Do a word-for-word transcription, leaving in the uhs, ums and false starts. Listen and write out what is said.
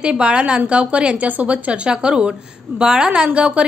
बाळा नांदगावकर यांच्यासोबत चर्चा करून बाळा नांदगावकर.